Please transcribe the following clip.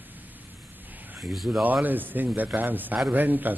You should always think that I am servant of